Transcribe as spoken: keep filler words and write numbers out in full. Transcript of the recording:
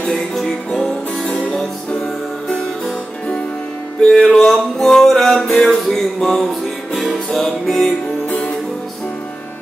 De consolação. Pelo amor a meus irmãos e meus amigos.